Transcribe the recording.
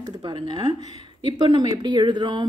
இருக்குது பாருங்க. இப்போ நம்ம எப்படி எழுதுகிறோம்?